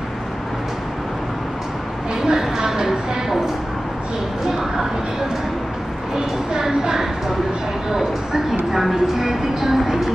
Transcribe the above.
請勿靠近車門。請不要靠近車門。 Please stand back from the train doors. 北橋站列車即將駛經。